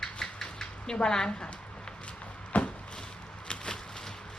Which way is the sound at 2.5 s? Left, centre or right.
Left.